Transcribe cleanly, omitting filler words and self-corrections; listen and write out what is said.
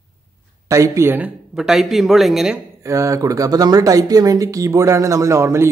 Type ചെയ്യാണ്. അപ്പോൾ type ചെയ്യുമ്പോൾ എങ്ങനെ കൊടുക്കുക? അപ്പോൾ നമ്മൾ ടൈപ്പ് ചെയ്യാൻ വേണ്ടി കീബോർഡാണ് നമ്മൾ നോർമലി.